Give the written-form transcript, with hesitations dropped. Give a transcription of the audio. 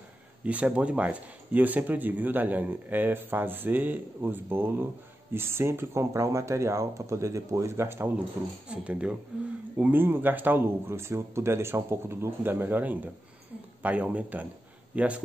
Isso é bom demais. E eu sempre digo, viu, Daliane, é fazer os bolos e sempre comprar o material para poder depois gastar o lucro, você entendeu? O mínimo gastar o lucro. Se eu puder deixar um pouco do lucro, dá melhor ainda. Para ir aumentando. E as